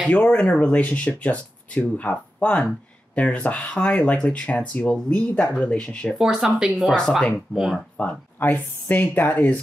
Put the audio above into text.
If you're in a relationship just to have fun, there's a high likely chance you will leave that relationship for something more fun. I think that is